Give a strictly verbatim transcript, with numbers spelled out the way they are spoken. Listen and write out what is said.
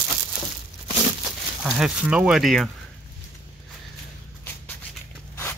I have no idea.